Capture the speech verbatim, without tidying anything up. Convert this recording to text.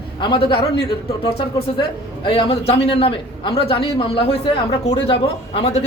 আমাদেরকে আরো টর্চার করছে যে এই আমাদের জামিনের নামে। আমরা জানি মামলা হয়েছে, আমরা কোর্টে যাব, আমাদেরকে।